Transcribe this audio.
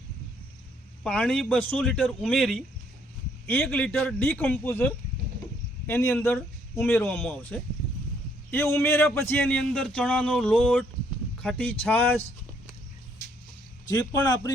પાણી 200 લીટર ઉમેરી 1 litre decomposer એની અંદર ઉમેરવામાં આવશે. એ ઉમેર્યા પછી એની અંદર ચણાનો લોટ, ખાટી છાશ, જે પણ આપણી.